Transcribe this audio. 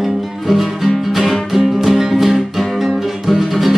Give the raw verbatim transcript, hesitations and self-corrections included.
(no speech)